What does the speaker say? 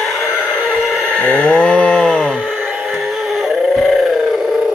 Oo.